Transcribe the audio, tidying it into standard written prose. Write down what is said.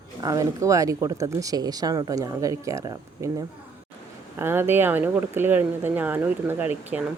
അവനക്ക് വാരി കൊടുത്തതിന് ശേഷമാണ് കേട്ടോ ഞാൻ കഴിക്കാറ്. അപ്പം പിന്നെ അതേ അവന് കൊടുക്കൽ കഴിഞ്ഞത് ഞാനും ഇരുന്ന് കഴിക്കണം.